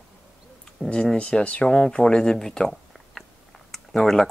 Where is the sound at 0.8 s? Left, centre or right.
Left.